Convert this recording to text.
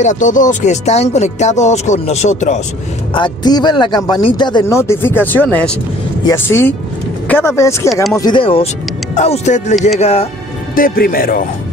A todos que están conectados con nosotros, activen la campanita de notificaciones y así cada vez que hagamos videos a usted le llega de primero.